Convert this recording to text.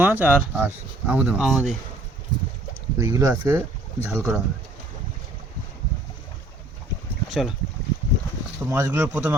মাছ আর আর আমাদের মাছ। আমাদের এইগুলো আজকে ঝাল করা হবে। চলো। তো মাছগুলোর প্রথমে।